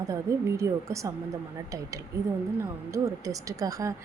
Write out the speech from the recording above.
அதாவது வீடியோவுக்கு சம்மந்தமான டைட்டில். இது வந்து நான் வந்து ஒரு டெஸ்ட்டுக்காக.